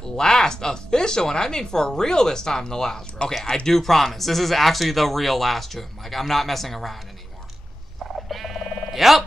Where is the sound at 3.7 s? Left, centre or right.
Centre.